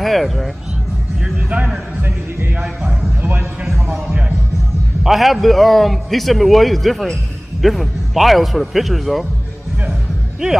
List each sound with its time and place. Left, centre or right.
0.0 s a man's voice: centre
2.6 s a man's voice: centre
3.2 s a man's voice: right
3.6 s speech: centre
5.0 s a man's voice: centre